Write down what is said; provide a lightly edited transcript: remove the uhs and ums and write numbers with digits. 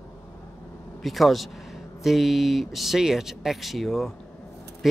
Because the Seat Exeo